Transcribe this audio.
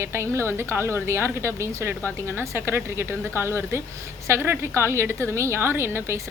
டைமில் வந்து கால் வருது. யார்கிட்ட அப்படின்னு சொல்லிட்டு பார்த்தீங்கன்னா செக்ரட்டரி கிட்டேருந்து கால் வருது. செக்ரட்டரி கால் எடுத்ததுமே யார் என்ன பேசுகிறா?